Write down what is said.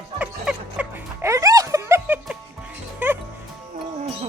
എടി.